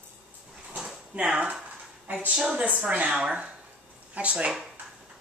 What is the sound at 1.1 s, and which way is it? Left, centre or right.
Speech, right.